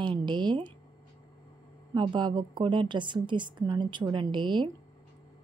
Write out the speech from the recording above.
అండి. మా బాబుకు కూడా డ్రెస్సులు తీసుకున్నాను చూడండి.